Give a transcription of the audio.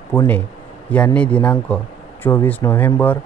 पुणे यांनी दिनांक 24 नोव्हेंबर.